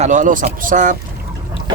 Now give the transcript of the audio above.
Halo-halo, sapsap.